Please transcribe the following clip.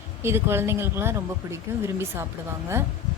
இது குழந்தைங்களுக்குலாம் ரொம்ப பிடிக்கும், விரும்பி சாப்பிடுவாங்க.